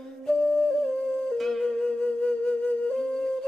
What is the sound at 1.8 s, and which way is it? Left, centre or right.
Flute, left.